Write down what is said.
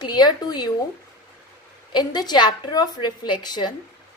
Clear to you, in the chapter of reflection,